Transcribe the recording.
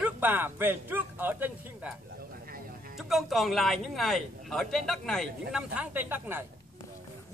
Rước bà về trước ở trên thiên đàng. Chúng con còn lại những ngày ở trên đất này, những năm tháng trên đất này.